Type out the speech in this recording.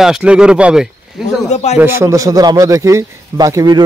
আসলে গরু পাবে। বেশ সুন্দর সুন্দর। আমরা দেখি বাকি ভিডিও।